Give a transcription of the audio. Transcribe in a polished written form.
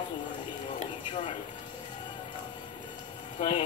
You know what you trying.